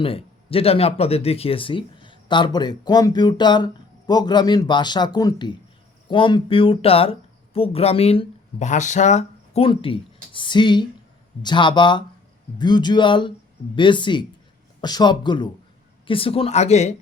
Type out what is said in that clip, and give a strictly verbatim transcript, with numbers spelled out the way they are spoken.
যেটা আমি আপনাদের দেখিয়েছি। তারপরে কম্পিউটার প্রোগ্রামিং ভাষা কোনটি? কম্পিউটার প্রোগ্রামিং ভাষা কোনটি? C, Java, visual basic, সবগুলো। কিছুক্ষণ আগে।